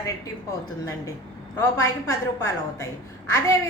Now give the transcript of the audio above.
రెట్టింపు అవుతుందండి. రూపాయికి 10 రూపాయలు అవుతాయి. అదే.